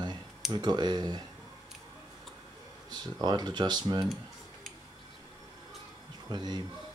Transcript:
We've got here idle adjustment. It's probably the